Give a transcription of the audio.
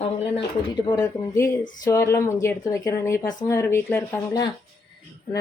அவங்கள நான் கூட்டிகிட்டு போகிறதுக்கு முந்தி சோறெலாம் பொங்கி எடுத்து வைக்கிறேன். இன்றைக்கி பசங்க வேறு வீட்டில் இருக்காங்களா?